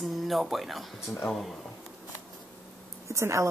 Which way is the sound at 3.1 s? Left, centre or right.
Right.